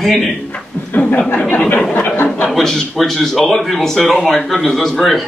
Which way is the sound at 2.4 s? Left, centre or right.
Centre.